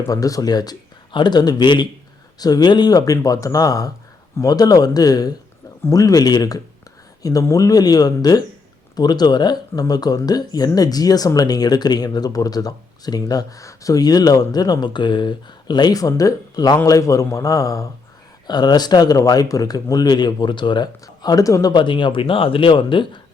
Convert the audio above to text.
வந்து சொல்லியாச்சு. அடுத்து வந்து வேலி. ஸோ வேலி அப்படின்னு பார்த்தோன்னா முதல்ல வந்து முள்வேலி இருக்குது. இந்த முள்வேலியை வந்து பொறுத்தவரை நமக்கு வந்து என்ன ஜிஎஸ்எம்மில் நீங்கள் எடுக்கிறீங்கன்றதை பொறுத்து தான், சரிங்களா? ஸோ இதில் வந்து நமக்கு லைஃப் வந்து லாங் லைஃப் வருமானா ரெஸ்ட் ஆகிற வாய்ப்பு இருக்குது முள்வேலியை பொறுத்தவரை. அடுத்து வந்து பார்த்திங்க அப்படின்னா அதிலே வந்து